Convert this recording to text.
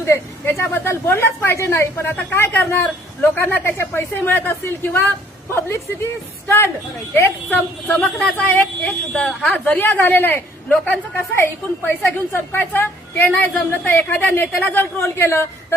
दे, याच्याबद्दल बोललंच पाहिजे नाही. पण आता काय करणार, लोकांना त्याचे पैसे मिळत असतील किंवा पब्लिसिटी स्टंट एक चमकण्याचा एक एक हा जरिया झालेला आहे. लोकांचं कसं आहे, इकडून पैसा घेऊन चमकायचं, ते नाही जमलं तर एखाद्या नेत्याला जर ट्रोल केलं तर.